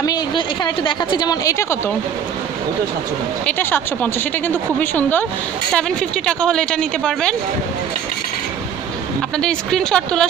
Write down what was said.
আমি এখানে একটু দেখাচ্ছি, যেমন এটা কত? ওটা 750। এটা 750। এটা কিন্তু খুবই সুন্দর। 750 টাকা হলে এটা নিতে পারবেন। আপনাদের স্ক্রিনশট তোলার।